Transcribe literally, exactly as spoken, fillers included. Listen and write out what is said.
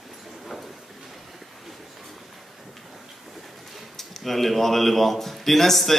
Veldig bra, veldig bra. De neste.